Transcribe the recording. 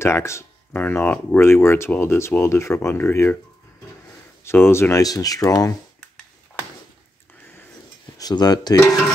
Tacks are not really where it's welded. It's welded from under here. So those are nice and strong. So that takes